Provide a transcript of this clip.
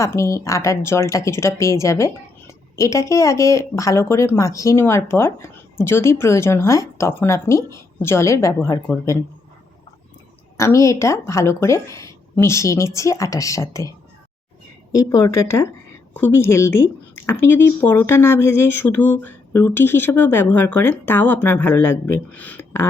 আপনি আটার জলটা কিছুটা পেয়ে যাবে। এটাকে আগে ভালো করে মাখিয়ে নেওয়ার পর যদি প্রয়োজন হয় তখন আপনি জলের ব্যবহার করবেন। আমি এটা ভালো করে মিশিয়ে নিচ্ছি আটার সাথে। এই পরোটাটা খুবই হেলদি। আপনি যদি পরোটা না ভেজে শুধু রুটি হিসাবেও ব্যবহার করেন তাও আপনার ভালো লাগবে।